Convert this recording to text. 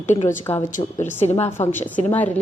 పుట్టినరోజు కావచ్చు, cinema function, cinema.